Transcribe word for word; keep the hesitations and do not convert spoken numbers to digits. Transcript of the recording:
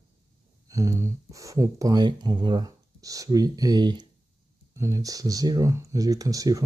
And four pi over three a, and it's zero, as you can see from